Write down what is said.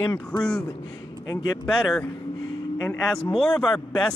Improve and get better. And as more of our best